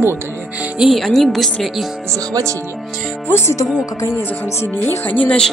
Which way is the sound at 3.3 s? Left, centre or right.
Left.